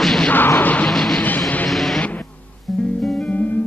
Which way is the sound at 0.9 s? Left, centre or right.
Centre.